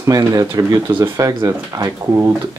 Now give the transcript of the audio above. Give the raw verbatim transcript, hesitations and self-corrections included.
Mainly attribute to the fact that I could